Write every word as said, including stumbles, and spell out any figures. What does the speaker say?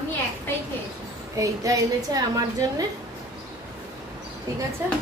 আমি একটাই খেয়েছি। এইটা এনেছে আমার জন্যে, ঠিক আছে।